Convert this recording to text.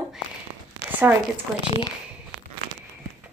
Sorry if it's glitchy.